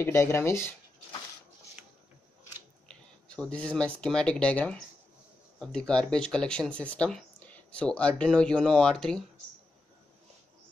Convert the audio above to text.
Diagram is, so this is my schematic diagram of the garbage collection system. So Arduino Uno R3.